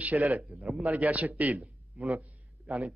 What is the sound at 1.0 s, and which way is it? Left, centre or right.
Speech, right.